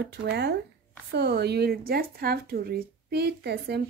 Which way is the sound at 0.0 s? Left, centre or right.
Right.